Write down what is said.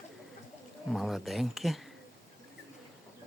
Молоденькі.